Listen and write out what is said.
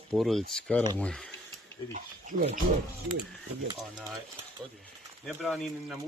Porodici Karamoja. Čuvaj, čuvaj, čuvaj. Ne brani nam.